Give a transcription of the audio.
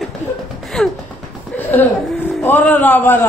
और रामा।